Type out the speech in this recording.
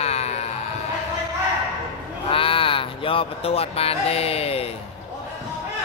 យកបន្ទូអត់បានទេ។